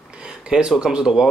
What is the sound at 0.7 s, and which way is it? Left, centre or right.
Speech, centre.